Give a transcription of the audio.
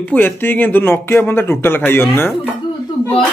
ଏତିକି କିନ୍ତୁ ନକିଆ ବନ୍ଧା ଟୋଟାଲ ଖାଇବନି ନା। ତୁ।